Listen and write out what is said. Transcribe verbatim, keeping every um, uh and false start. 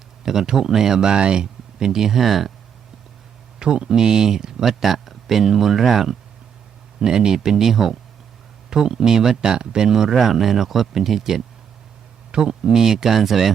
แล้วก็ทุกข์ในอบายเป็นที่ห้า ทุกข์มีวัฏฏะเป็นมูลราก ในอดีตเป็นที่หก ทุกข์มีวัฏฏะเป็นมูลรากในอนาคตเป็นที่เจ็ด ทุกข์มีการแสวง